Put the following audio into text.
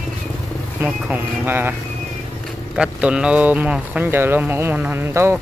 Mua khổng mà cắt tuần lô mà không giờ lô mà nó đâu.